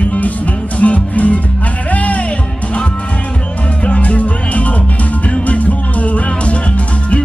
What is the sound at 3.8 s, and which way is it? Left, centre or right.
Music, left.